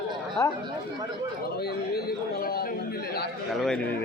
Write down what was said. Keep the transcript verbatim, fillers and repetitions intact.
నలభై ఎనిమిది.